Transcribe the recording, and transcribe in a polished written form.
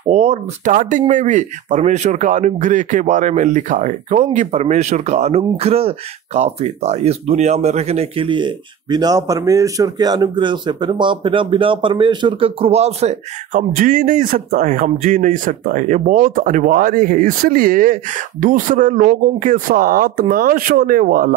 और स्टार्टिंग में भी परमेश्वर का अनुग्रह के बारे में लिखा है, क्योंकि परमेश्वर का अनुग्रह काफी था इस दुनिया में रहने के लिए। बिना परमेश्वर के अनुग्रह से, बिना परमेश्वर के कृपा से हम जी नहीं सकता है, हम जी नहीं सकता है। ये बहुत अनिवार्य है। इसलिए दूसरे लोगों के साथ नाश होने वाला।